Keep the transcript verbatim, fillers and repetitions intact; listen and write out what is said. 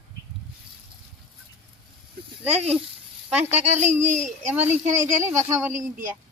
ᱞᱟᱹᱭ ᱵᱤᱱ, ᱯᱟᱸᱪ ᱴᱟᱠᱟ ᱞᱤᱧ ᱮᱢᱟᱞᱤᱧ ᱠᱷᱟᱱ ᱤᱫᱤᱭᱟᱞᱤᱧ, ᱵᱟᱠᱷᱟᱱ ᱵᱟᱹᱞᱤᱧ ᱤᱫᱤᱭᱟ।